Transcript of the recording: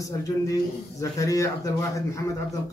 الجندي زكريا عبد الواحد محمد عبد.